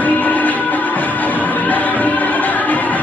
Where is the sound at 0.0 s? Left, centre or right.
Left.